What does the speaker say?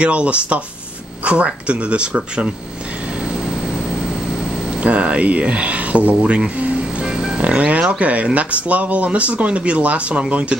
Get all the stuff correct in the description. Yeah, loading. And okay, next level, and this is going to be the last one I'm going to